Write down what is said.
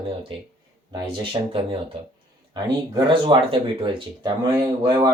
होते, डायजेशन कमी होतं आणि गरज वाढते B12ची. त्यामुळे वय वाढ.